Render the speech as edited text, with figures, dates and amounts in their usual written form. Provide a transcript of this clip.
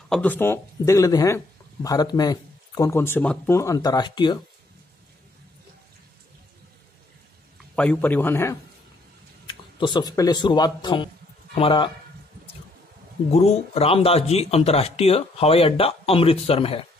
अब दोस्तों देख लेते हैं भारत में कौन कौन से महत्वपूर्ण अंतर्राष्ट्रीय वायु परिवहन है। तो सबसे पहले शुरुआत हम हमारा गुरु रामदास जी अंतर्राष्ट्रीय हवाई अड्डा अमृतसर में है।